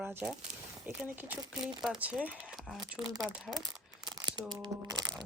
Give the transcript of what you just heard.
যায়। এখানে কিছু ক্লিপ আছে চুল বাঁধার। সো।